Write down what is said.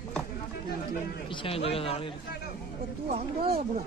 पीछे जगह।